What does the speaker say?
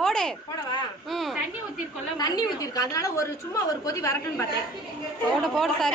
போடு. போடவா? தண்ணி ஊத்திருக்கோம்ல. தண்ணி ஊத்திருக்கோம், அதனால ஒரு சும்மா ஒரு கொதி வரட்டும்னு பார்த்தேன். போடு போடு. சரி.